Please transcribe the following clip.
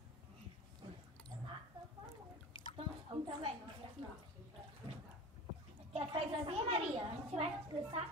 Então vem. Quer ficar sozinha, Maria? A gente vai descansar.